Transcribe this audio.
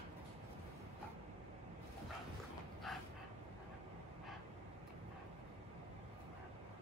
(no speech)